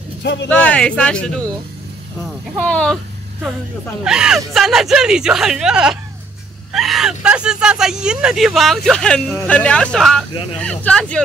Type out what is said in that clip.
差不多。对，30度。嗯。然后这是一个30度。站在这里就很热，但是站在阴的地方就很凉爽。凉凉的。站久。